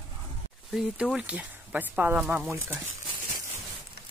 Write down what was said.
Приветульки, поспала мамулька.